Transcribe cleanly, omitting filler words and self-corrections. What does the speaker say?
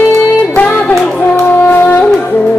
By the dawn.